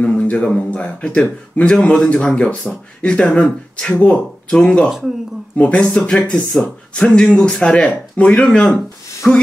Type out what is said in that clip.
문제가 뭔가요? 할 땐 문제가 뭐든지 관계없어. 일단은 최고 좋은 거, 좋은 거. 뭐 best practice, 선진국 사례 뭐 이러면.